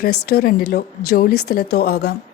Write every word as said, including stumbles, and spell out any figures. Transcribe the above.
റെസ്റ്റോറൻറ്റിലോ ജോലിസ്ഥലത്തോ ആകാം.